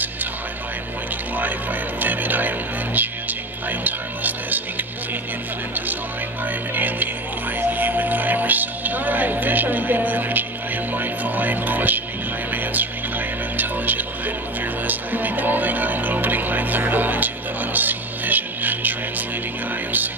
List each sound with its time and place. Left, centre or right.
1.3 s music: right
6.4 s music: right
13.6 s music: right